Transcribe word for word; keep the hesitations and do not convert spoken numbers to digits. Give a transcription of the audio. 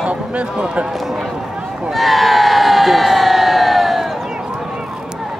Compliment or, or diss?